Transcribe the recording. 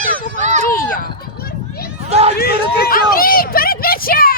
Андрія. Стань перед м'ячом! Андрій, перед м'ячем!